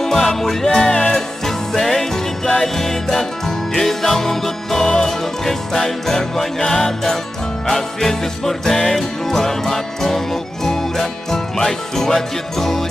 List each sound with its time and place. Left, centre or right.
0.0 s music: centre
0.7 s speech: centre
1.4 s music: centre